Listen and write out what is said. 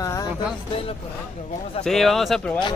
Entonces estoy en lo correcto. Vamos a Sí, vamos a probarlo.